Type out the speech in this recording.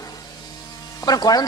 அப்புறம் குழந்தை.